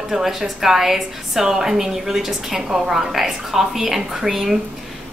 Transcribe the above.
Delicious, guys. So I mean, you really just can't go wrong, guys. Coffee and cream.